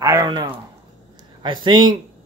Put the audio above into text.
I don't know. I think